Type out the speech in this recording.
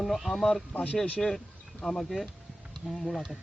আমার পাশে এসে আমাকে মোলাকাত।